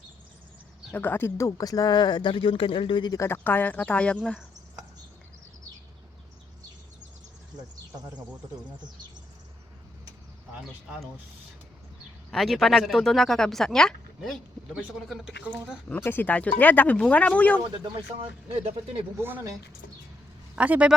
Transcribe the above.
Nagaatiddog, kasla Darjon ken Eldo idi katayag na. Like, tangar nga buto to, nga to. Anos, anos. Adi panagtudo na, kakabsat niya? Ne, damay sa ko na kanatik ko na. Makay si Dajo. Ne, dami bunga na, buyong. Damay sa nga. Ne, dapat ini, bungbunga na ne. Asi, bye.